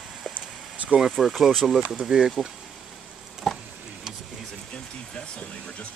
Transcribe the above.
Let's go in for a closer look at the vehicle. He's an empty vessel. They were just.